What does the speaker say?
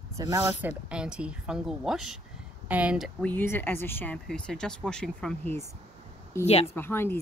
So Malaseb antifungal wash, and we use it as a shampoo. So just washing from his ears, behind his